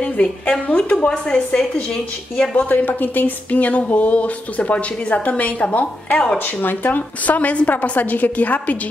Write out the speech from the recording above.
Ver. É muito boa essa receita, gente, e é boa também pra quem tem espinha no rosto, você pode utilizar também, tá bom? É ótima. Então, só mesmo pra passar a dica aqui rapidinho.